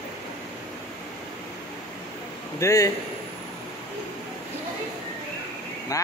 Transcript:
De.